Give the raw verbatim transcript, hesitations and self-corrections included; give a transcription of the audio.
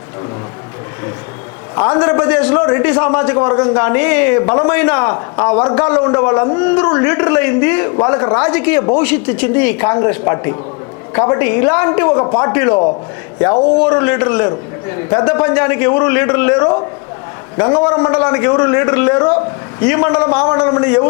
ఆంధ్రప్రదేశ్లో రెడ్డి సామాజిక వర్గం కానీ బలమైన ఆ వర్గాల్లో ఉండే వాళ్ళందరూ లీడర్లు అయింది, వాళ్ళకి రాజకీయ భవిష్యత్తు ఇచ్చింది ఈ కాంగ్రెస్ పార్టీ. కాబట్టి ఇలాంటి ఒక పార్టీలో ఎవరు లీడర్లు లేరు. పెద్ద పంజానికి ఎవరు లీడర్లు లేరు, గంగవరం మండలానికి ఎవరు లీడర్లు లేరు, ఈ మండలం ఆ మండలం అని ఎవరు.